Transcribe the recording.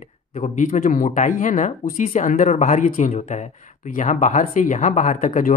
देखो बीच में जो मोटाई है ना उसी से अंदर और बाहर ये चेंज होता है। तो यहाँ बाहर से यहाँ बाहर तक का जो